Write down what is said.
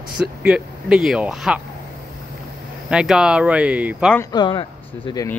4月6号，那个瑞芳呢14.0。